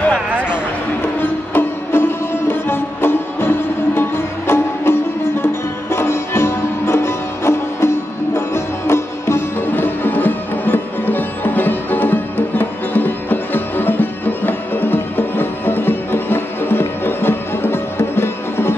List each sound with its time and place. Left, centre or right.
1.2 s music: left
8.4 s sitar: left